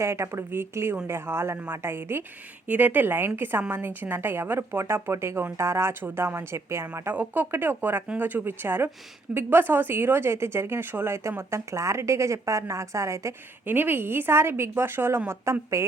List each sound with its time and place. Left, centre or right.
0.0 s a woman's voice: right
2.6 s a woman's voice: right
7.1 s a woman's voice: right
13.7 s speech: right
15.5 s a woman's voice: right